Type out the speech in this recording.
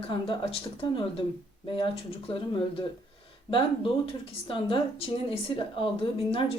Kanda açlıktan öldüm veya çocuklarım öldü. Ben Doğu Türkistan'da Çin'in esir aldığı binlerce